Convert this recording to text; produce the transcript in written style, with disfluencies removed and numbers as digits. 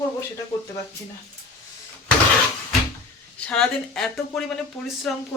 করবো সেটা করতে পারছি না। সারাদিন এত পরিমাণে পরিশ্রম।